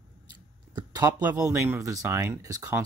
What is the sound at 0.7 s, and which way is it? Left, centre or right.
Speech, centre.